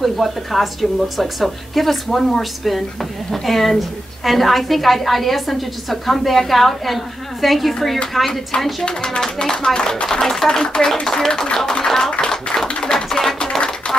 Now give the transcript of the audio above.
What the costume looks like. So give us one more spin, and I think I'd ask them to just come back out and thank you for your kind attention, and I thank my seventh graders here who helped me out. Spectacular.